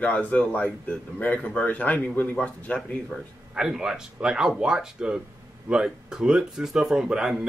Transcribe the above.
Godzilla, like the American version. I didn't even really watch the Japanese version. I didn't watch. Like, I watched the like clips and stuff from it, but I